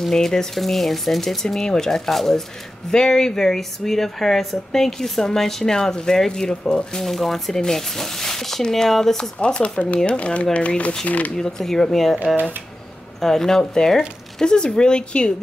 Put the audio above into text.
Made this for me and sent it to me, which I thought was very, very sweet of her. So thank you so much, Shenell. It's very beautiful. I'm gonna go on to the next one. Shenell, this is also from you, and I'm gonna read what you look like you wrote me a note there. This is really cute.